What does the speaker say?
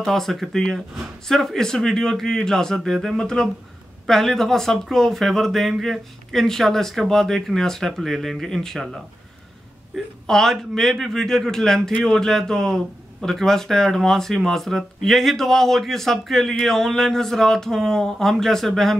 आ सकती है। सिर्फ इस वीडियो की इजाज़त दे दें, मतलब पहली दफ़ा सबको फेवर देंगे इंशाल्लाह, इसके बाद एक नया स्टेप ले लेंगे इंशाल्लाह। आज मैं भी वीडियो कुछ लेंथी हो जाए तो रिक्वेस्ट है, एडवांस ही माजरत। यही दुआ होगी सबके लिए, ऑनलाइन हजरात हों, हम जैसे बहन।